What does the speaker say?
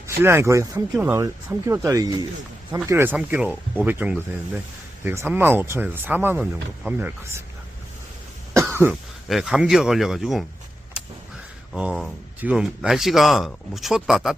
실량이 거의 3kg 나올, 3kg짜리, 3kg에 3kg 500 정도 되는데, 제가 35,000에서 4만원 정도 판매할 것 같습니다. 예, 감기가 걸려가지고, 지금 날씨가 뭐 추웠다,